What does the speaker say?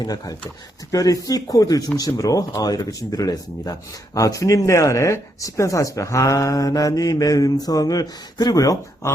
생각할 때 특별히 C 코드 중심으로 이렇게 준비를 했습니다. 주님 내 안에 시편 40편 하나님의 음성을, 그리고요.